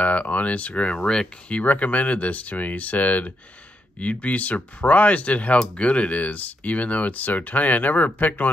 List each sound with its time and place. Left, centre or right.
0.0 s speech: left
1.5 s speech: left